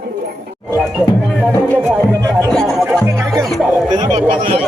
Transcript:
त्याच्या बापाचा.